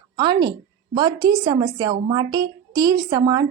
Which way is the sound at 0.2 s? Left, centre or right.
Centre.